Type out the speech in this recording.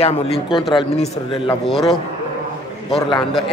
Abbiamo l'incontro al ministro del lavoro, Orlando.